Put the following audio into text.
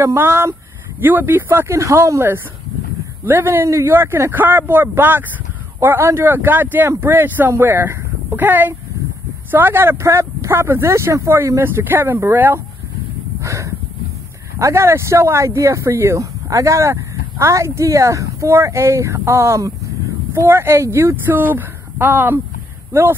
Your mom, you would be fucking homeless, living in New York in a cardboard box or under a goddamn bridge somewhere, okay? So I got a proposition for you, Mr. Kevin Burrell. I got a show idea for you. I got an idea for a YouTube little